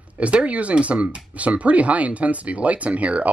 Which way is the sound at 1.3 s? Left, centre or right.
Right.